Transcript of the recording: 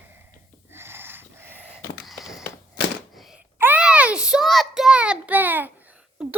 Ей, що тебе?